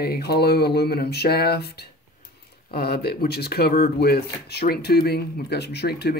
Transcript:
A hollow aluminum shaft, which is covered with shrink tubing. We've got some shrink tubing.